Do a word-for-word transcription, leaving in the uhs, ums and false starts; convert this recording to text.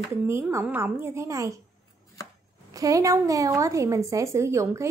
Từng miếng mỏng mỏng như thế này. Khế nấu nghêu thì mình sẽ sử dụng khế.